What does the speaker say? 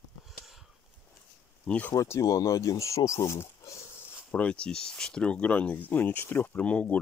Не хватило на один шов ему пройтись. Четырехгранник, ну не четырех, прямоугольник.